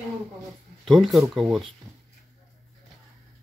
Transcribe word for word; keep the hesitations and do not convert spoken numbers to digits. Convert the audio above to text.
Только руководству.